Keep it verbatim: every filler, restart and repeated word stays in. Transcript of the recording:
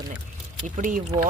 ఇప్పుడు ఈ.